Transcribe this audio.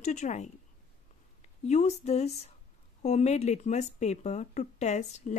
To try. Use this homemade litmus paper to test.